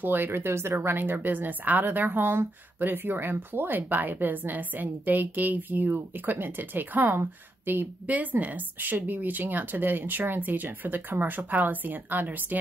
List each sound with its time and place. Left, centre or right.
0.0 s speech: right